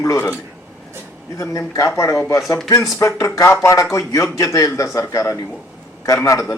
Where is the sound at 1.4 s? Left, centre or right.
Left.